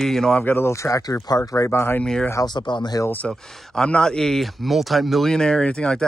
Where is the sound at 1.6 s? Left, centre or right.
Left.